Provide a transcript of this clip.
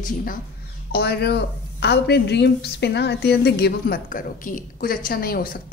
जीना। और आप अपने ड्रीम्स पे ना इतनी जल्दी गिव अप मत करो कि कुछ अच्छा नहीं हो सकता।